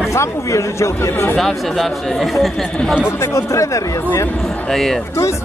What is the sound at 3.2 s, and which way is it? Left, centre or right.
Speech, left.